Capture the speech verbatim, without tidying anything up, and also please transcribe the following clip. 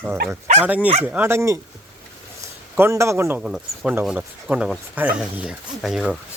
അടങ്ങിക്ക്, അടങ്ങി. കൊണ്ടവ കൊണ്ടോ കൊണ്ടോ കൊണ്ടോ കൊണ്ടോ കൊണ്ടോ കൊണ്ടോ. അയ്യോ അയ്യോ.